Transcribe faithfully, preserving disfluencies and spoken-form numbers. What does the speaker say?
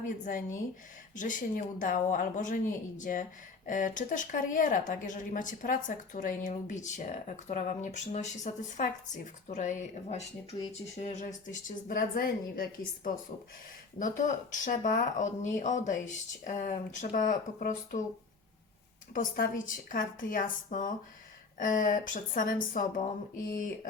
Zawiedzeni, że się nie udało albo że nie idzie, czy też kariera, tak? Jeżeli macie pracę, której nie lubicie, która Wam nie przynosi satysfakcji, w której właśnie czujecie się, że jesteście zdradzeni w jakiś sposób, no to trzeba od niej odejść. Trzeba po prostu postawić karty jasno przed samym sobą i